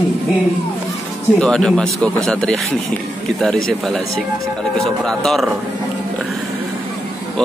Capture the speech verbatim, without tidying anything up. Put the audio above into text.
Itu ada Mas Koko Satriani, gitarisnya Balasik sekaligus operator.